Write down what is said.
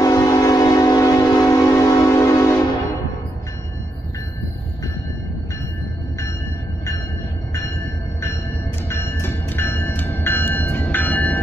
(no speech)